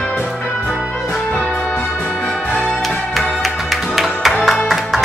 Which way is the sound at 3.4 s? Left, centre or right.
Centre.